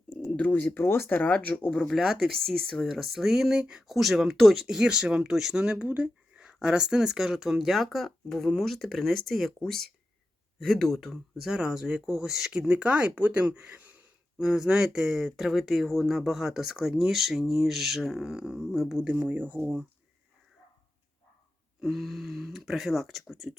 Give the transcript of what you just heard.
Друзі, просто раджу обробляти всі свої рослини. Гірше вам точно не буде. А рослини скажуть вам дяка, бо ви можете принести якусь гидоту, заразу, якогось шкідника, і потім, знаєте, травити його набагато складніше, ніж ми будемо його профілактику цю.